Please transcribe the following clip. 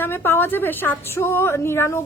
দামে পাওয়া যাবে 799।